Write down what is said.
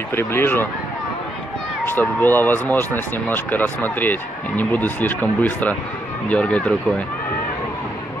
Приближу, чтобы была возможность немножко рассмотреть. Не буду слишком быстро дергать рукой.